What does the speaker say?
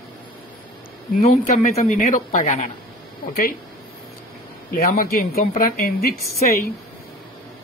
Nunca metan dinero para ganar, ¿ok? Le damos aquí en comprar en Dixie.